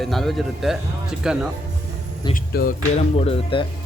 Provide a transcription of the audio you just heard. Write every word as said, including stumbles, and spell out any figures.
Non veg ಇರುತ್ತೆ, chicken. Next carrom board ಇರುತ್ತೆ.